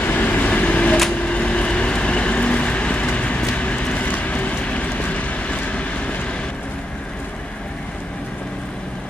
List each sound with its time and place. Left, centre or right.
0.0 s vehicle: left